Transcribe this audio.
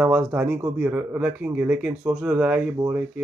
नवाज दानी को भी रखेंगे, लेकिन सोशल ज़राए ये बोल रहे कि।